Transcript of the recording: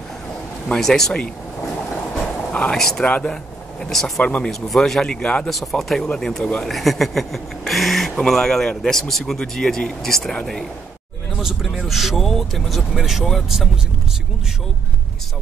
Mas é isso aí. A estrada é dessa forma mesmo. Van já ligada, só falta eu lá dentro agora. Vamos lá, galera. 12º dia de estrada aí. Terminamos o primeiro show, agora estamos indo pro segundo show em